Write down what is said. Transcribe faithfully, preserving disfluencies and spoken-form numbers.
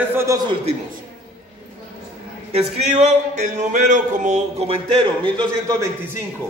Estos dos últimos. Escribo el número como, como entero, mil doscientos veinticinco.